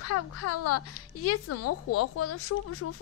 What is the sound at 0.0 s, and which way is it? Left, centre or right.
Speech, left.